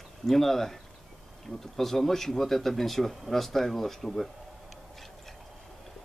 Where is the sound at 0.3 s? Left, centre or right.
Centre.